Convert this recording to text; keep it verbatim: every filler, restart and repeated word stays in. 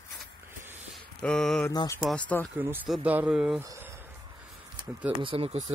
Uh, nașpa asta, că nu stă, dar uh, înseamnă că o să